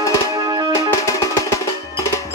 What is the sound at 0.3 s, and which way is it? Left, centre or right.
Music, centre.